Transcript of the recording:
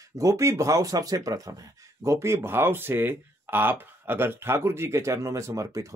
गोपी भाव सबसे प्रथम है। गोपी भाव से आप अगर ठाकुर जी के चरणों में समर्पित हो।